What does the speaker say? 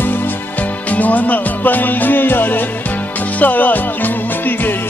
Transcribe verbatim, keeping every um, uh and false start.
လွမ်းတော့ပိုင်ခဲ့ရတယ်အစကကျူတိခဲ့။